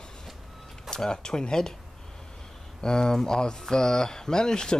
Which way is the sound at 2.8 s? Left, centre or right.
Left.